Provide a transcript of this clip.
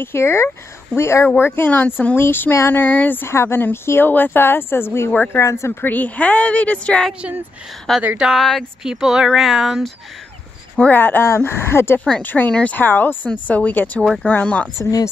Here we are working on some leash manners, having him heel with us as we work around some pretty heavy distractions, other dogs, people around. We're at a different trainer's house, and so we get to work around lots of new